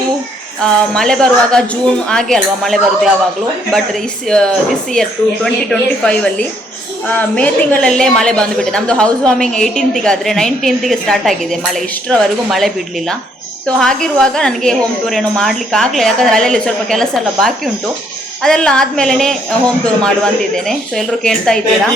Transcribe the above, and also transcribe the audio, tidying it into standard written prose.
ಮಳೆ ಬರುವಾಗ ಜೂನ್ ಹಾಗೆ ಅಲ್ವಾ ಮಳೆ ಬರುದು ಯಾವಾಗಲೂ. But this year 2025 ಅಲ್ಲಿ ಮೇ ತಿಂಗಳಲ್ಲೇ ಮಳೆ ಬಂದುಬಿಟ್ಟಿದೆ. ನಮ್ಮದು ಹೌಸ್ ವಾರ್ಮಿಂಗ್ 18ತಿಗಾದರೆ 19ತಿಗೆ ಸ್ಟಾರ್ಟ್ ಆಗಿದೆ ಮಳೆ. ಇಷ್ಟರವರೆಗೂ ಮಳೆ ಬಿಡಲಿಲ್ಲ. ಸೊ ಹಾಗಿರುವಾಗ ನನಗೆ ಹೋಮ್ ಟೂರ್ ಏನು ಮಾಡ್ಲಿಕ್ಕೆ ಆಗಲಿಲ್ಲ. ಯಾಕಂದರೆ ಅಲ್ಲಲ್ಲಿ ಸ್ವಲ್ಪ ಕೆಲಸ ಎಲ್ಲ ಬಾಕಿ ಉಂಟು. ಅದೆಲ್ಲ ಆದಮೇಲೆ ಹೋಮ್ ಟೂರ್ ಮಾಡುವಂತಿದ್ದೇನೆ. ಸೊ ಎಲ್ಲರೂ ಕೇಳ್ತಾ ಇದ್ದೀರಾ.